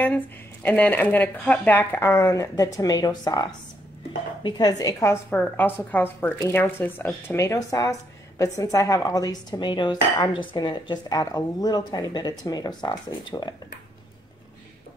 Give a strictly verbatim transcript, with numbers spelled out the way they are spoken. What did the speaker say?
And then I'm gonna cut back on the tomato sauce because it calls for also calls for eight ounces of tomato sauce. But since I have all these tomatoes, I'm just gonna just add a little tiny bit of tomato sauce into it.